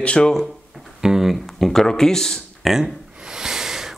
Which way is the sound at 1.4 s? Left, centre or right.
Centre.